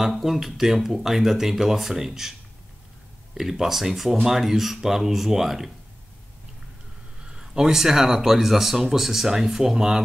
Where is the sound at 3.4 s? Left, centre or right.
Centre.